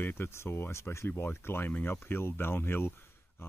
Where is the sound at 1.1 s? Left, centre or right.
Left.